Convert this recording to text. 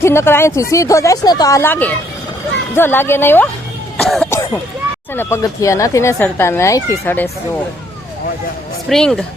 નકર અહીંથી સીધો જાય ને તો આ લાગે, જો લાગે નહીં હો. છે ને પગથિયા નથી ને સડતા ને અહીંથી સડે છે, જો સ્પ્રિંગ.